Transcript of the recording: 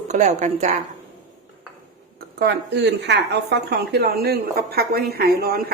ก็แล้วกันจ้า ก่อนอื่นค่ะ เอาฟักทองที่เรานึ่งแล้วก็พักไว้ให้หายร้อนค่ะ